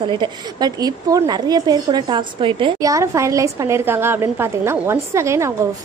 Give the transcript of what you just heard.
சொல்லிட்டு. பட் இப்போ நிறைய பேர் கூட டாக்ஸ் போயிட்டு யாரை ஃபைனலைஸ் பண்ணியிருக்காங்க அப்படின்னு பார்த்தீங்கன்னா, ஒன்ஸ் அகைன் அவங்க